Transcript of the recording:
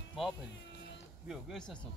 ما پری. بیا، بیا سه.